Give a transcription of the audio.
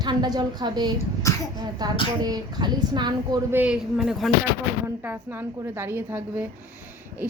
ঠান্ডা জল খাবে, তারপরে খালি স্নান করবে, মানে ঘন্টার পর ঘন্টা স্নান করে দাঁড়িয়ে থাকবে। এই।